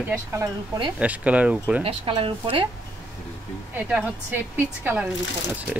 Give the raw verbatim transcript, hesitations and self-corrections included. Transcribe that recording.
Ash কালারের উপরে, ash কালারের উপরে, অ্যাশ কালারের উপরে। এটা হচ্ছে পিচ কালারের উপরে। আচ্ছা।